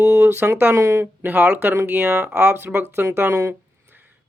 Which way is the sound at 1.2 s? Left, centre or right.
Right.